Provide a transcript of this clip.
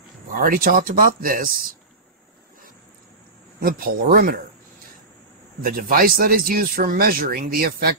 We've already talked about this. The polarimeter, the device that is used for measuring the effect